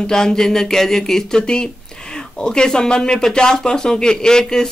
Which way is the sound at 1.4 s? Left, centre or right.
Left.